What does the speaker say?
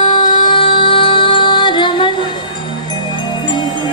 Raman.